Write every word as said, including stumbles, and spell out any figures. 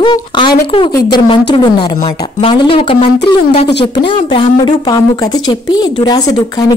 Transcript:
ఆయనకు ఒక ఇద్దరు మంత్రులు ఉన్నారన్నమాట. వాళ్ళలో ఒక మంత్రి ఇందాక చెప్పిన బ్రాహ్మడు పాము కథ చెప్పి దురాశ దుఃఖాన్ని